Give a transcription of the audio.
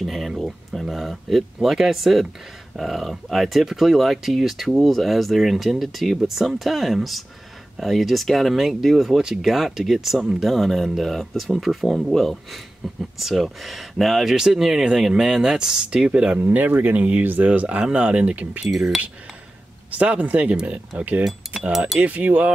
Handle. And it, like I said, I typically like to use tools as they're intended to, but sometimes you just got to make do with what you got to get something done, and this one performed well. So now if you're sitting here and you're thinking, man, that's stupid, I'm never going to use those, I'm not into computers, stop and think a minute, okay? If you are